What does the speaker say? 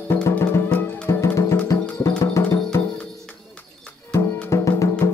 (no speech)